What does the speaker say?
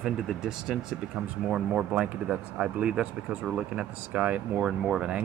Into the distance, it becomes more and more blanketed. I believe that's because we're looking at the sky at more and more of an angle.